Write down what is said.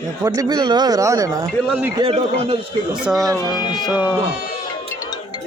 పొట్లి పిల్లలు రావాలేనా? పిల్లలు నీకు ఏ డోకా చూసుకో. సో.